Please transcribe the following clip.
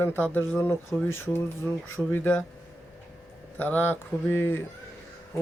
তাদের জন্য খুবই সুযোগ সুবিধা, তারা খুবই।